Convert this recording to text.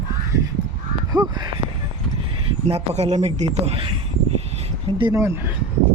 Whew. Napakalamig dito. Hindi naman.